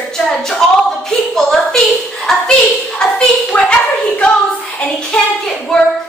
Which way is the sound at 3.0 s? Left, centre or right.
Centre.